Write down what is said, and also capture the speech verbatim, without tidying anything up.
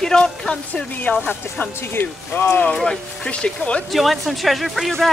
You don't come to me, I'll have to come to you. Oh, right. Christian, come on. Do you want some treasure for your bag?